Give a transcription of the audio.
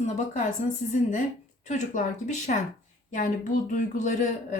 Bakarsanız sizin de çocuklar gibi şen. Yani bu duyguları